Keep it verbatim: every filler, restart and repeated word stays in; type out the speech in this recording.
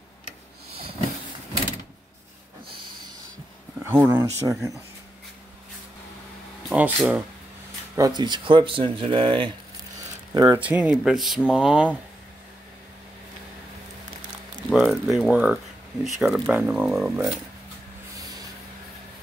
Hold on a second. Also, got these clips in today. They're a teeny bit small, but they work. You just gotta bend them a little bit.